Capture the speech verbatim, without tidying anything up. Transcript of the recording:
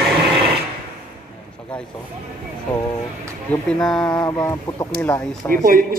Ayan, so guys, oh. So yung pinaputok nila is uh, Sige po, yung